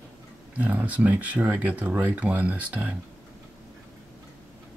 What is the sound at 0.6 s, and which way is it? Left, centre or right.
Speech, right.